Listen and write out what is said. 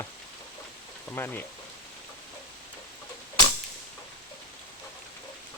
ประมาณนี้